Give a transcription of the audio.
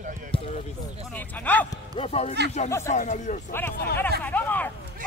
Service. Referee, vision is final here, sir. Other side, Omar.